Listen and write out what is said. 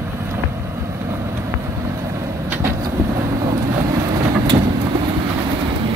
(no speech)